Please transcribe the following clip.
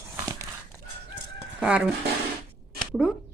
కారం. ఇప్పుడు.